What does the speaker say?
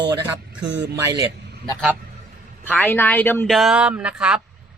นะครับคือ mileage นะครับ ภายในเดิมๆนะครับ